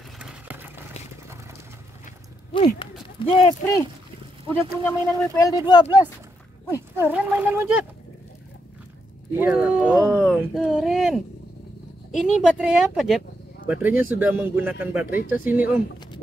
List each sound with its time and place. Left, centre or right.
0.2 s a sound: centre
2.5 s speech: left
4.8 s speech: centre
7.0 s a man's voice: centre
9.4 s speech: centre
12.4 s a man's voice: centre